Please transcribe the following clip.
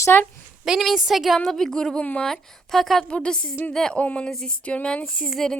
Benim Instagram'da bir grubum var. Fakat burada sizin de olmanızı istiyorum. Yani sizlerin.